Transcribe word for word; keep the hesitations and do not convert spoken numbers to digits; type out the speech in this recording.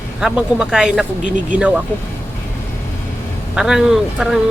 Habang kumakain ako, giniginaw ako. Parang, parang.